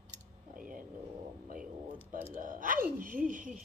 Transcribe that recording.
Ayan o, may uod pala. Ay!